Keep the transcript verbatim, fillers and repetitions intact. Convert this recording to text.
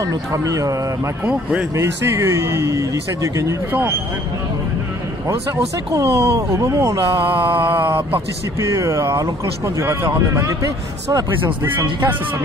Notre ami euh, Macron, Oui. Mais il sait, il essaie de gagner du temps. On sait, on sait qu'au moment où on a participé à l'enclenchement du référendum A D P, sans la présence des syndicats, ça serait